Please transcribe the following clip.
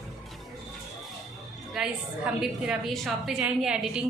Guys हम भी फिर अभी शॉप पे जाएंगे एडिटिंग।